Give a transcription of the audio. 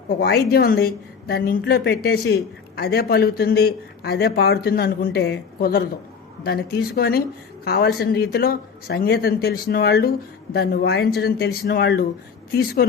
ఒక వాయిద్యం ఉంది, దాన్ని ఇంట్లో పెట్టేసి అదే పలుకుతుంది అదే పాడుతుంది అనుకుంటే కుదరదు. దాన్ని తీసుకొని కావాల్సిన రీతిలో సంగీతం తెలిసిన వాళ్ళు, దాన్ని వాయించడం తెలిసిన వాళ్ళు తీసుకొని.